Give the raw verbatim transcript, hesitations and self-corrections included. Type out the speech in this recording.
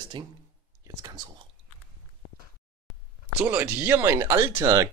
Das Ding jetzt ganz hoch. So Leute, hier mein Alltag.